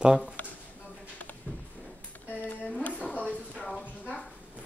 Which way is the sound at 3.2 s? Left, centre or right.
Right.